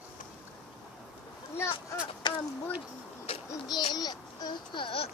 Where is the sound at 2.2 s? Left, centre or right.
Left.